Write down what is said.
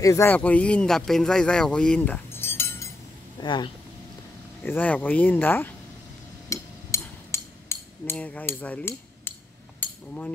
Eza ya koyinda mpenza, eza ya koyinda. Yeah. Eza ya koyinda ndenge kaka ezali, bomoni.